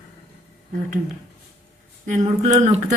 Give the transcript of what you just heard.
ఒకటండి, నేను ముడుకులో నొప్పితో.